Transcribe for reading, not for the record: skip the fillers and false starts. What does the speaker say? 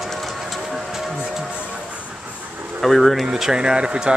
Are we ruining the train ride if we talk?